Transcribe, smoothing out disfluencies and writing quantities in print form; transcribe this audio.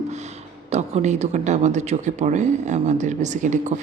তখন এই দোকানটা আমাদের চোখে পড়ে। আমাদের বেসিক্যালি কফি।